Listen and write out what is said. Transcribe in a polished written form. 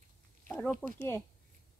Parou por quê?